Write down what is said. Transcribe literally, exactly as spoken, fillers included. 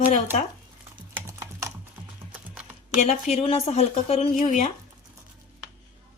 भरवता. याला फिरून असं हलकं करून घेऊया.